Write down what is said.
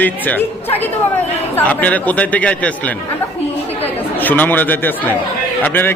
ইচ্ছা। ইচ্ছাকৃতভাবে। আপনারা কোথায় থেকে আইতে আসলেন? আমরা খুমলুং থেকে আইতাছি। সোনামুড়া যাইতে আসলেন আপনারা।